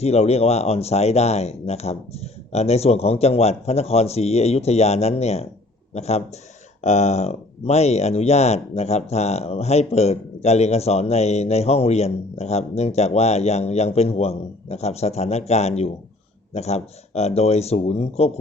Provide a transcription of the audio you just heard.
ที่เราเรียกว่า on-site ได้นะครับ ในส่วนของจังหวัดพระนครศรีอยุธยานั้นเนี่ย นะครับ ไม่อนุญาตนะครับถ้าให้เปิดการเรียนการสอนในห้องเรียนนะครับ เนื่องจากว่ายังเป็นห่วงนะครับสถานการณ์อยู่ นะครับโดยศูนย์ควบคุม